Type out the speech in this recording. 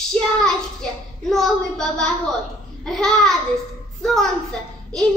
Счастье, новый поворот, радость, солнце и